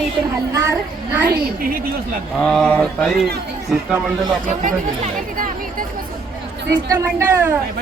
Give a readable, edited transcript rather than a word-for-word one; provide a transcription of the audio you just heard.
इथून हलणार नाही. ताई, शिष्टमंडळ आपलं कुठे गेलेलं आहे? शिष्टमंडळ.